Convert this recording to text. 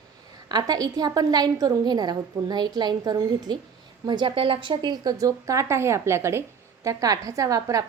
आता इथे आपण लाईन करून घेणार आहोत. पुन्हा एक लाईन करून घेतली म्हणजे आपल्या लक्षात येईल की जो काठ आहे आपल्याकडे त्या काठाचा वापर.